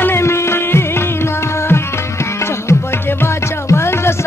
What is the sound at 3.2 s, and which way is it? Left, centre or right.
Music, left.